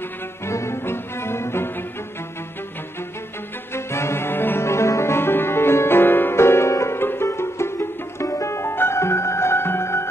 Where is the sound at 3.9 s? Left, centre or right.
Left.